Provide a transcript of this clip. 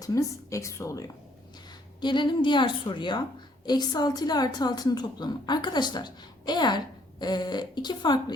Eksi oluyor. Gelelim diğer soruya. Eksi 6 ile artı 6'nın toplamı. Arkadaşlar, eğer iki farklı